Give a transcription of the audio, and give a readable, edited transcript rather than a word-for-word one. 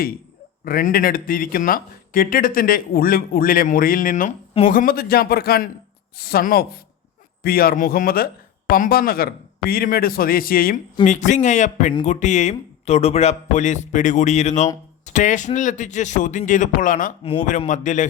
റെന്റിനെടുത്തിരിക്കുന്ന കെട്ടിടത്തിന്റെ ഉള്ളിലെ മുറിയിൽ നിന്നും Muhammad Jafar Khan son of PR Muhammad, Pampanagar Peermade സ്വദേശിയെയും missing ആയ പെൺകുട്ടിയെയും തൊടുപുഴ പോലീസ് പിടികൂടിയിരുന്നു. സ്റ്റേഷനിലെത്തിച്ച് ചോദ്യം ചെയ്തപ്പോഴാണ് മൂവരും മദ്യലഹരി.